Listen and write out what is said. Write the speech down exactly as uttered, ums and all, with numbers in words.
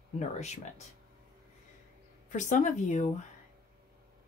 nourishment. For some of you,